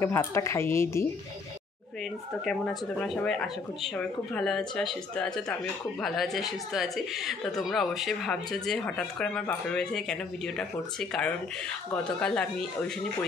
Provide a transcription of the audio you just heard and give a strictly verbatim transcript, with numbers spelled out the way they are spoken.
ভাতটা খাইয়েই দিই। ফ্রেন্ডস, তো কেমন আছো তোমরা সবাই? আশা করছি সবাই খুব ভালো আছো আর সুস্থ আছো। তো আমিও খুব ভালো আছি আর সুস্থ আছি। তো তোমরা অবশ্যই ভাবছো যে হঠাৎ করে আমার বাপের বাড়ি থেকে কেন ভিডিওটা করছি, কারণ গতকাল আমি ঐশানী।